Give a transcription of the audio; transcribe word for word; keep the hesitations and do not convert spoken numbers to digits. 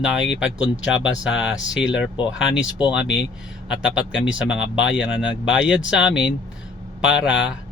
Nakikipagkontsaba sa seller po. Honest po kami at tapat kami sa mga buyer na nagbayad sa amin para.